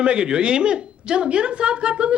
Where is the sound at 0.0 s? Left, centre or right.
Right.